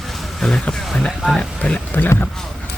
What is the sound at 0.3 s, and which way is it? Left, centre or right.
Speech, centre.